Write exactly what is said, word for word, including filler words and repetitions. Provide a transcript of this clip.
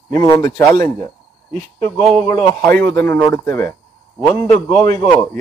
ನಿಮಗೊಂದು ಚಾಲೆಂಜ್. ಇಷ್ಟು ಗೋವುಗಳು ಹಾಯುವುದನ್ನು ನೋಡುತ್ತೇವೆ, ಒಂದು ಗೋವಿಗೂ.